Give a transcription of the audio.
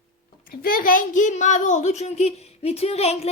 Ve rengi mavi oldu çünkü bütün renkleri.